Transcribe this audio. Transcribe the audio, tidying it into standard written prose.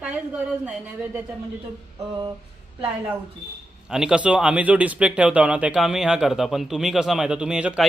काहीच गरज नाही नैवेद्याच्या, म्हणजे तो प्लाय लावूची. आणि कसं आम्ही जो डिस्प्ले ठेवतो ना, त्याका आम्ही ह्या करता, पण तुम्ही कसं माहिती, तुम्ही ह्याच्यात काही.